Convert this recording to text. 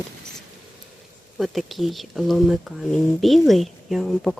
Отакий ломикамінь білий, я вам покажу.